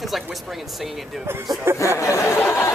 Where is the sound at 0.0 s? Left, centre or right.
Centre.